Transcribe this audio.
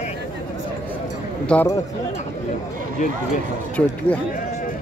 دارات ديال الذبيحة. الذبيحة.